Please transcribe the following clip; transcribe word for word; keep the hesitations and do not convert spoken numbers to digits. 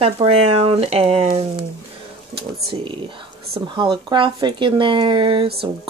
That brown and let's see, some holographic in there, some